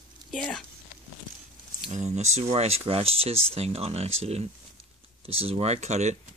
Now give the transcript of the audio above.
Yeah. And then this is where I scratched his thing on accident. This is where I cut it.